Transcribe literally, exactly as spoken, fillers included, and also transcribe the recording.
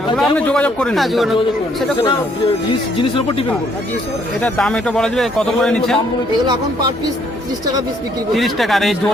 আপনি যোগাযোগ করে নিন। হ্যাঁ, যোগাযোগ সেটা করে নেবো। জিনিস জিনিসের উপর ডিপেন্ড করবে। হ্যাঁ, জিনিসের উপর। এটার দাম এটা বলা যাবে কত করে নিচ্ছেন? এগুলো এখন পার পিস তিরিশ টাকা পিস বিক্রি করছি। তিরিশ টাকা। আর এই।